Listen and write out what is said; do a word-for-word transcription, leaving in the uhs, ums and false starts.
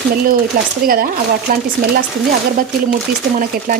Smell ఇట్లా వస్తుంది కదా, అవి అట్లాంటి స్మెల్ వస్తుంది. అగరబత్తీలు ముట్టిస్తే మనకి ఎట్లాంటి.